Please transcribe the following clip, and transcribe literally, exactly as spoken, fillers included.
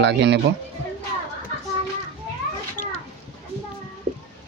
লাগিয়ে নেব।